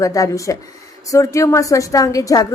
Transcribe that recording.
વધાર્યું છે. સુરતીઓમાં સ્વચ્છતા અંગે જાગૃતિ.